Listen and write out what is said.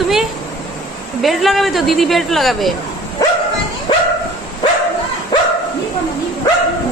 তুমি বেল্ট লাগাবে তো, দিদি বেল্ট লাগাবে।